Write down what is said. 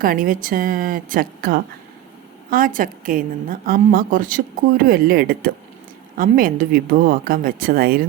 കണിവെച്ച ചക്ക, ആ ചക്കയിൽ നിന്ന് അമ്മ കുറച്ച് കുരുവെല്ലാം എടുത്തു. അമ്മ എന്ത് വിഭവമാക്കാൻ വെച്ചതായിരുന്നു.